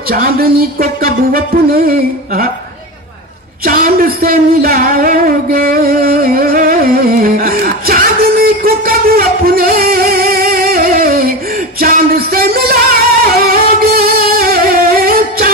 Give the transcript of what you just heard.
चांदनी को कब अपने चांद से मिलाओगे, चांदनी को कब अपने चांद से मिलाओगे।